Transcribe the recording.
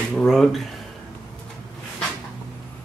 Rug.